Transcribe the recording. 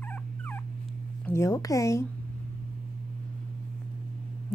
You okay?